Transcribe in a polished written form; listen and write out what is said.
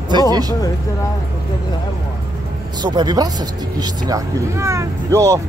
Cítíš? Jsou úplně vibrace v té knížce nějaký lidi. Jo.